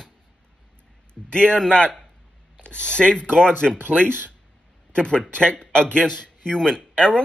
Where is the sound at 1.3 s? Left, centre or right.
Left.